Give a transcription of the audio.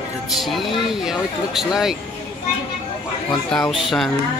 Let's see how it looks like. 1,000.